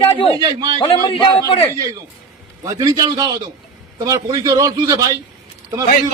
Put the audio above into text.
જાજો. ભલે મરી જવું પડે. વાંચણી ચાલુ થવા દો. તમારા પોલીસનો રોલ શું છે ભાઈ? તમારા પોલીસ.